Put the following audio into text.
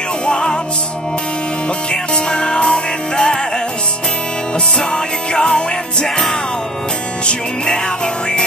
Once, against my own advice, I saw you going down, but you never.